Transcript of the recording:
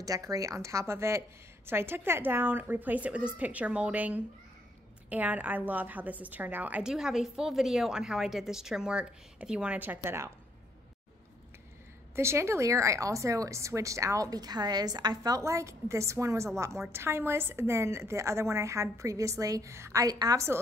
Decorate on top of it. So I took that down, replaced it with this picture molding, and I love how this has turned out. I do have a full video on how I did this trim work if you want to check that out. The chandelier I also switched out because I felt like this one was a lot more timeless than the other one I had previously. I absolutely